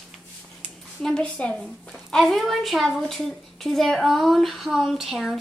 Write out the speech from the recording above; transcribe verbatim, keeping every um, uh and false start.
Number seven. Everyone traveled to, to their own hometown.